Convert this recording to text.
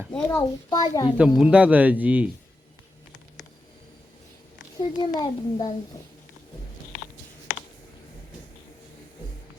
내가 오빠잖아. 일단 문 닫아야지. 스즈메 문단속.